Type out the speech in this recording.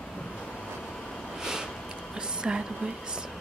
Sideways.